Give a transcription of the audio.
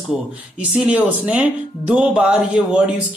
को, इसीलिए उसने दो बार ये वर्ड यूज।